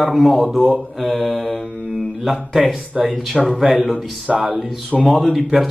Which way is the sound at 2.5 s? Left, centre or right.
Centre.